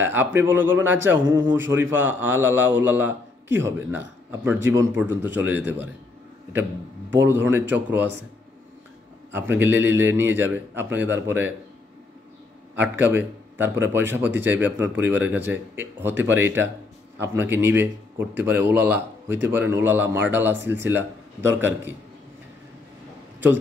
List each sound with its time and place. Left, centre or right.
0.0 s a man's voice: centre
7.2 s a man's voice: centre
9.6 s a man's voice: centre
12.7 s a man's voice: centre